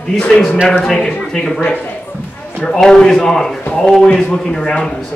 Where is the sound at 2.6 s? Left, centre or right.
Centre.